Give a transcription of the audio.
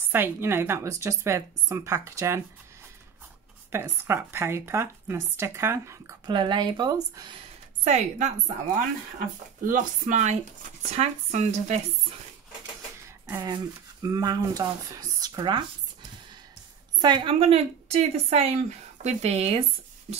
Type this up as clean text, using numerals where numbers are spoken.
So, you know, that was just with some packaging, a bit of scrap paper and a sticker, a couple of labels. So that's that one. I've lost my tags under this mound of scraps. So I'm going to do the same with these.